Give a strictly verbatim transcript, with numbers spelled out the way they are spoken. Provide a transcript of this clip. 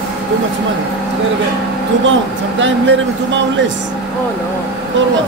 Too much money. Little bit. Two pound. Sometimes little bit two pound less. Oh no. For what?